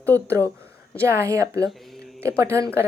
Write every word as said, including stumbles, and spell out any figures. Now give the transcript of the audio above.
स्तोत्र जे आहे आपलं ते पठण करा.